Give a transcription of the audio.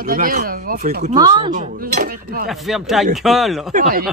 Le nacre, il faut écouter Mange. Ferme ta gueule.